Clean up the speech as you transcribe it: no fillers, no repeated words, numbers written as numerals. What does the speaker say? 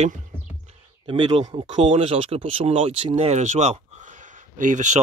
The middle and corners, I was going to put some lights in there as well, either side.